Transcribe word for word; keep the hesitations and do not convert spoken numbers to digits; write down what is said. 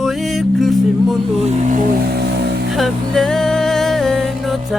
ยคือสิมุนอุยปุย หักแน่ นอใจ